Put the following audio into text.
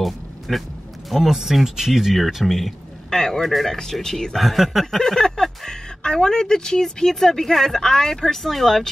It almost seems cheesier to me. I ordered extra cheese on it. I wanted the cheese pizza because I personally love